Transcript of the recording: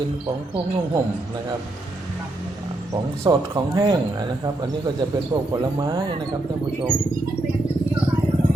ของพวกนุ่งห่มนะครับ ของสดของแห้งนะครับ อันนี้ก็จะเป็นพวกผลไม้นะครับท่านผู้ชม